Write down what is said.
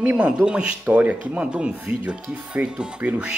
Me mandou uma história aqui, mandou um vídeo aqui feito pelo